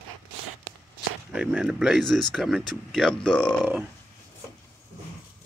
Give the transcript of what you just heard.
Hey, man, the Blazer is coming together.